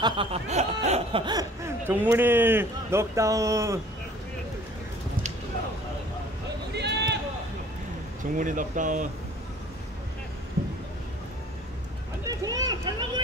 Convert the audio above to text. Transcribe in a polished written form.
종문이 넉다운. 종문이 넉다운.